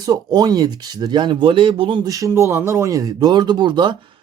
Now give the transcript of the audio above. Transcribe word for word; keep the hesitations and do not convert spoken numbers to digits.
on yedi kişidir. Yani voleybolun dışında olanlar on yedi. dördü burada.